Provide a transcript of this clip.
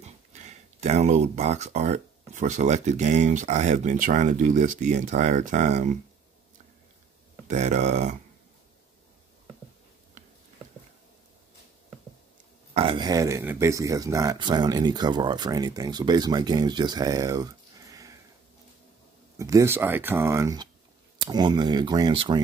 Download box art for selected games. I have been trying to do this the entire time that I've had it, and it basically has not found any cover art for anything. So basically my games just have this icon on the grand screen.